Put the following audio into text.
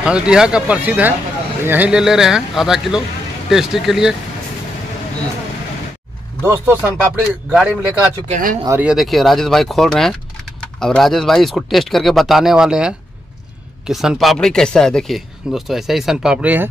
हंसडीहा का प्रसिद्ध है, तो यहीं ले ले रहे हैं आधा किलो टेस्टी के लिए। दोस्तों सोनपापड़ी गाड़ी में लेकर आ चुके हैं और ये देखिए राजेश भाई खोल रहे हैं। अब राजेश भाई इसको टेस्ट करके बताने वाले हैं कि सोनपापड़ी कैसा है। देखिए दोस्तों ऐसा ही सोनपापड़ी है।